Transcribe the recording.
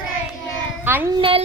அண்ணல்.